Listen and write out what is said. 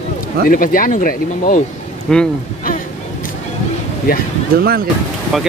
Hah? Dilepas di anu, Greg, di Mambau. Ya. Jelmaan ke? Pakai.